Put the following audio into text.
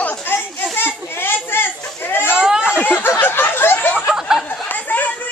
Ese es.